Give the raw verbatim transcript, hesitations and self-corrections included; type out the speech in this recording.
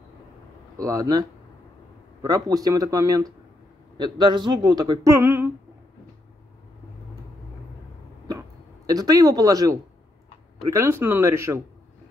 Ладно. Пропустим этот момент. Это даже звук был такой. Пум! Это ты его положил? Прикольнуться надо мной решил?